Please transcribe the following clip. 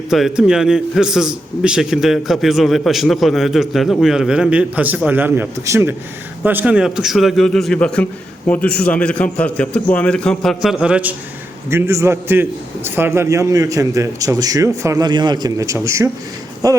İptal ettim. Yani hırsız bir şekilde kapıyı zorlayıp açtığında korna ve dörtlerde uyarı veren bir pasif alarm yaptık. Şimdi başka ne yaptık? Şurada gördüğünüz gibi bakın modülsüz Amerikan park yaptık. Bu Amerikan parklar araç gündüz vakti farlar yanmıyorken de çalışıyor. Farlar yanarken de çalışıyor.